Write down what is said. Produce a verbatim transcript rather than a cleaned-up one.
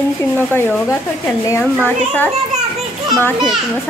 इन तीनों का ही होगा। तो चल रहे हम माँ के साथ, माँ खेत में।